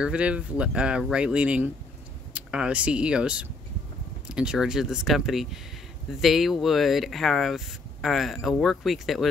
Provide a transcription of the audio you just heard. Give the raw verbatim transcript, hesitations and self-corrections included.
Conservative, uh, right-leaning uh, C E Os in charge of this company, they would have uh, a work week that was